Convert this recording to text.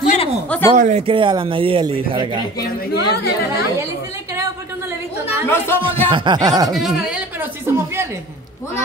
O sea, vos le creas a la Nayeli, Sarga. No, de verdad, Nayeli sí le creo porque no le he visto nada. No somos de lo que yo Nayeli, pero sí somos fieles.